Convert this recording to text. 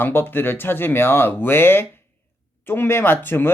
방법들을 찾으면 왜 쪽매 맞춤을